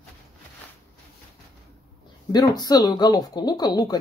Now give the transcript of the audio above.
Беру целую головку лука. Лука